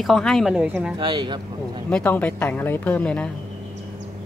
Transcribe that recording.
เขาให้มาเลยใช่ไหม ใช่ครับ โอ้ไม่ต้องไปแต่งอะไรเพิ่มเลยนะ